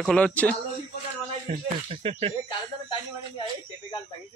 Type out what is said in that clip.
খোলা হচ্ছে।